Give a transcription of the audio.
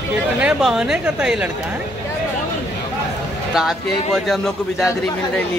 कितने बहाने करता है ये लड़का है। रात के 1 बजे हम लोग को बिदागरी मिल रही।